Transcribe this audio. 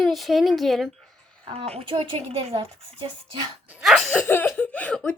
Şeyini giyelim. Aa, uça uça gideriz artık sıca sıca.